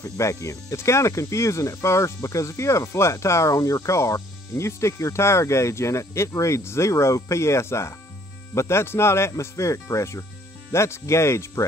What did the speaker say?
Vacuum. It's kind of confusing at first because if you have a flat tire on your car and you stick your tire gauge in it, it reads 0 PSI. But that's not atmospheric pressure, that's gauge pressure.